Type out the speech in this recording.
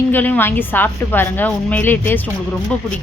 நீங்களும் வாங்கி சாப்பிட்டு பாருங்கள். உண்மையிலேயே டேஸ்ட் உங்களுக்கு ரொம்ப பிடிக்கும்.